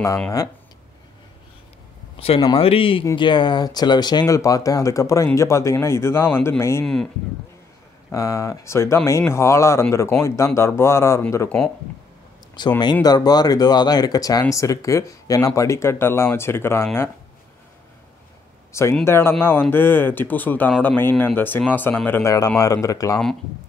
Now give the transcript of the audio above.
நாங்கள். ஸோ இந்த மாதிரி இங்கே சில விஷயங்கள் பார்த்தேன். அதுக்கப்புறம் இங்கே பார்த்தீங்கன்னா இதுதான் வந்து மெயின். ஸோ இதுதான் மெயின் ஹாலாக இருந்திருக்கும், இதுதான் தர்பாராக இருந்திருக்கும். ஸோ மெயின் தர்பார் இதுவாக தான் இருக்க சான்ஸ் இருக்குது, ஏன்னா படிக்கட்டெல்லாம் வச்சுருக்கிறாங்க. ஸோ இந்த இடம் தான் வந்து திப்பு சுல்தானோட மெயின் அந்த சிம்மாசனம் இருந்த இடமா இருந்திருக்கலாம்.